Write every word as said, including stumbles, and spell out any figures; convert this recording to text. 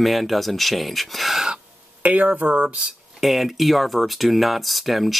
Command doesn't change. A R verbs and E R verbs do not stem.